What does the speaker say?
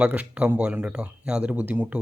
ഇഷ്ടം പോലെ ഉണ്ട് കേട്ടോ, യാതൊരു ബുദ്ധിമുട്ടും.